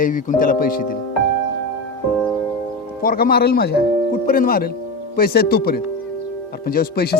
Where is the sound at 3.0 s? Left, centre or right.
Left.